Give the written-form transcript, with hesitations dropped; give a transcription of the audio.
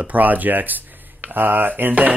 Projects. And then